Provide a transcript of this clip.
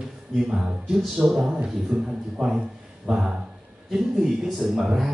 Nhưng mà trước số đó là chị Phương Thanh chị quay, và chính vì cái sự mà ra.